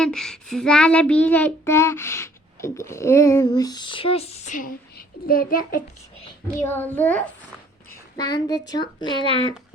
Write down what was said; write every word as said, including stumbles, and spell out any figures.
Sizlerle birlikte e, şu şeyleri açıyoruz. Ben de çok merak.